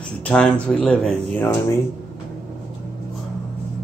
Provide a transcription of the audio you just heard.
The times we live in, you know what I mean?